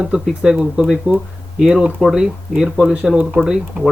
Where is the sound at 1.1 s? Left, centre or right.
Right.